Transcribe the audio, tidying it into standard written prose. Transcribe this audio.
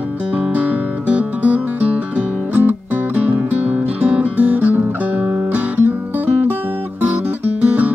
(no speech)